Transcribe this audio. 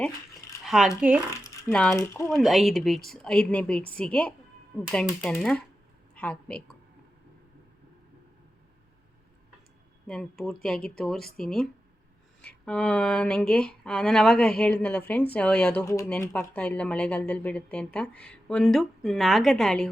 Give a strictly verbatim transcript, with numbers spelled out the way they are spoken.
ಹಾಗೆ ನಾಲ್ಕು, ಒಂದು ಐದು ಬೀಡ್ಸ್, ಐದನೇ ಬೀಡ್ಸಿಗೆ ಗಂಟನ್ನು ಹಾಕಬೇಕು. ನಾನು ಪೂರ್ತಿಯಾಗಿ ತೋರಿಸ್ತೀನಿ. ನನಗೆ ನಾನು ಆವಾಗ ಹೇಳಿದ್ನಲ್ಲ ಫ್ರೆಂಡ್ಸ್, ಯಾವುದೋ ಹೂವು ನೆನಪಾಗ್ತಾ ಇಲ್ಲ, ಮಳೆಗಾಲದಲ್ಲಿ ಬಿಡುತ್ತೆ ಅಂತ. ಒಂದು ನಾಗದಾಳಿ.